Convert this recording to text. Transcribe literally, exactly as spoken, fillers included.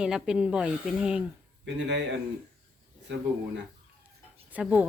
เราเป็นบ่อยเป็นแฮง เป็นอะไรอันสบู่นะ สบู่